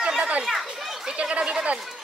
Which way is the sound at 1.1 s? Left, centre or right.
Right.